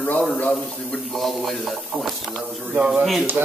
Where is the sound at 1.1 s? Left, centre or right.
Centre.